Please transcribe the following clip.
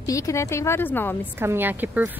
Pique, né? Tem vários nomes. Caminhar aqui por